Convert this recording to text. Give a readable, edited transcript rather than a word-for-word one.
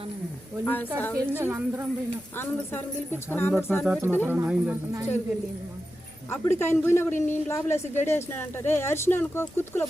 ఆనంద సార్ని పిలిపించుకుని ఆనంద సార్ని పెట్టుకుని జరిగింది. అప్పటికి ఆయన పోయినప్పుడు నేను లోపలేసి గడేసినాడంట. రే అరిచిన అనుకో కుతుకులో.